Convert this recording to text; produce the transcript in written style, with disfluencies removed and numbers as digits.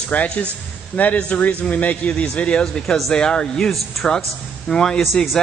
Scratches. And that is the reason we make you these videos, because they are used trucks. We want you to see exactly.